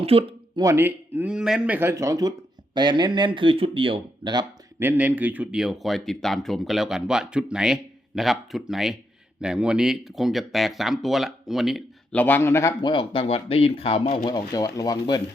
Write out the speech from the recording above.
ชุดงวดนี้เน้นไม่เคยสองชุด แต่เน้นๆคือชุดเดียวนะครับ เน้นๆคือชุดเดียวคอยติดตามชมกันแล้วกันว่าชุดไหนนะครับ ชุดไหนนะงวดนี้คงจะแตก3ตัวละงวดนี้ระวังนะครับหวยออกต่างจังหวัดได้ยินข่าวมาหวยออกจังหวัดระวังเบิ้ล